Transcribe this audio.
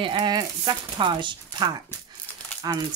Decoupage pack, and